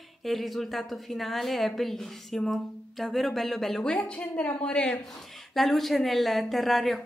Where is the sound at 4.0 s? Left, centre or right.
Left; by 7.0 s centre.